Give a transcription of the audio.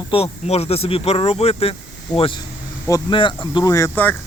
Авто можете собі переробити. Ось одне, друге так.